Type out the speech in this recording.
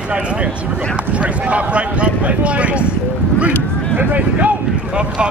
Side stance. Here we go. Trace, pop right, pop left. Trace. Leap. Go. Up, up.